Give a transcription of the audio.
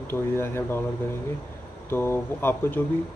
तो ये जैसे आप डाउनलोड करेंगे तो वो आपको जो भी।